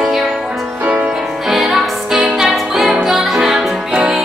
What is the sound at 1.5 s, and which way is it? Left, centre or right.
Music, centre.